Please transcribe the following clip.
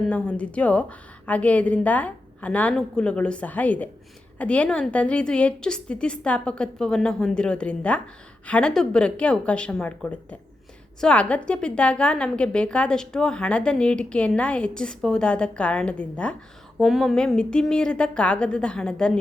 ಹೊಂದಿದೆಯೋ ಹಾಗೆ ಇದರಿಂದ ಅನಾನುಕೂಲಗಳು ಸಹ ಇದೆ. ಅದೇನು ಅಂತಂದರೆ, ಇದು ಹೆಚ್ಚು ಸ್ಥಿತಿಸ್ಥಾಪಕತ್ವವನ್ನು ಹೊಂದಿರೋದ್ರಿಂದ ಹಣದುಬ್ಬರಕ್ಕೆ ಅವಕಾಶ ಮಾಡಿಕೊಡುತ್ತೆ. ಸೊ ಅಗತ್ಯ ಬಿದ್ದಾಗ ನಮಗೆ ಬೇಕಾದಷ್ಟು ಹಣದ ನೀಡಿಕೆಯನ್ನು ಹೆಚ್ಚಿಸಬಹುದಾದ ಕಾರಣದಿಂದ ಒಮ್ಮೊಮ್ಮೆ ಮಿತಿಮೀರಿದ ಕಾಗದದ ಹಣದ.